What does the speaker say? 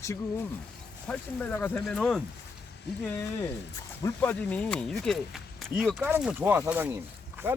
지금 80m가 되면은 이게 물 빠짐이 이렇게 이거 까는 건 좋아 사장님.